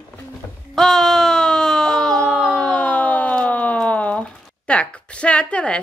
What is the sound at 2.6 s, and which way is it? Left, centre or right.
Siren, left.